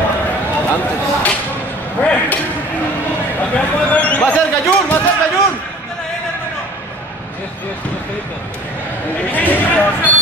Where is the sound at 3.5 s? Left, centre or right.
Centre.